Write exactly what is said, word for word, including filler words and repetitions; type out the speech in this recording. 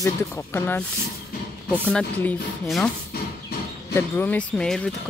With the coconut, coconut leaf, you know. The broom is made with.